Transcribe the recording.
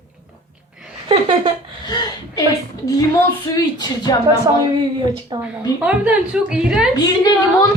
Limon suyu içireceğim ben Çok samimi bir açıklama geldi. Harbiden çok iğrenç. Birine limon.